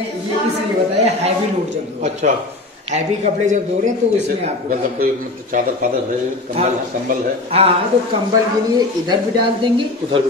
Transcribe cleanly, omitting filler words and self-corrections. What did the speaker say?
ये इसलिए बताया हैवी लोड जब धो। अच्छा, हैवी कपड़े जब धो रहे हैं तो इसमें आपको मतलब कोई चादर फादर है, कंबल है, कंबल है। हाँ, तो कंबल के लिए इधर भी डाल देंगे, उधर।